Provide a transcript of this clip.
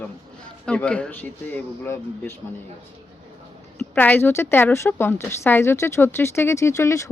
এবারের শীতে এগুলো বেশ মানিয়ে গেছে। প্রাইস হচ্ছে 1350, সাইজ হচ্ছে 36 থেকে 46।